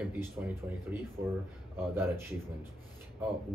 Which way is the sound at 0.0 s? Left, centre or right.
Centre.